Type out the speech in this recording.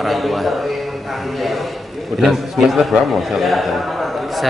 Orang tua. Udah semester berapa, Mas?